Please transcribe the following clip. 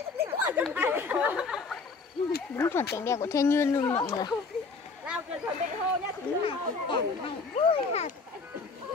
Đúng chuẩn cảnh đẹp của thiên nhiên luôn mọi người. Đúng là cái cảnh này vui thật.